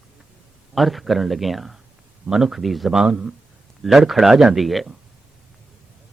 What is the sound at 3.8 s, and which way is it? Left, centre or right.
A man's voice, centre.